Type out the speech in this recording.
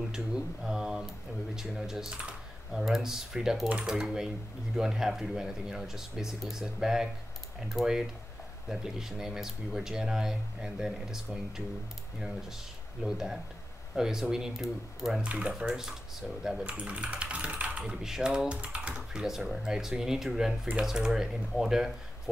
Tool which, you know, just runs Frida code for you, and you don't have to do anything. You know, just basically sit back, Android, the application name is Weaver JNI, and then it is going to, you know, just load that. Okay, so we need to run Frida first, so that would be ADB shell Frida server, right? So you need to run Frida server in order